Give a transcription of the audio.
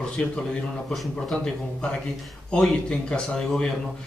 Por cierto, le dieron un apoyo importante como para que hoy esté en Casa de Gobierno.